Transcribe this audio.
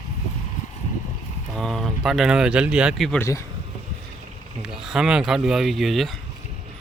પણ પાડાને હવે જલ્દી હાંકવી પડશે. સામે ખાડું આવી ગયું છે.